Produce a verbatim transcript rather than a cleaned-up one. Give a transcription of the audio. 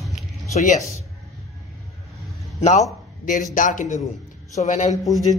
So yes, now there is dark in the room. So when I will push this